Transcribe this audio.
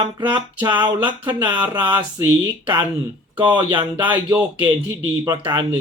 ครับชาวลัคนาราศีกันก็ยังได้โยกเกณฑ์ที่ดีประการหนึ่ง